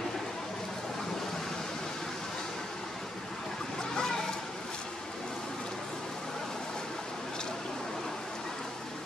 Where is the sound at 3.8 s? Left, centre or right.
Centre.